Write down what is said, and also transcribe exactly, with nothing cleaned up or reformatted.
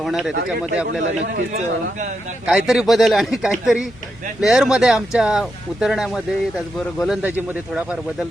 होणार आहे, त्याच्यामध्ये आपल्याला नक्कीच अ, काहीतरी बदल आणि काहीतरी प्लेअरमध्ये, आमच्या उतरण्यामध्ये, त्याचबरोबर गोलंदाजीमध्ये थोडाफार बदल.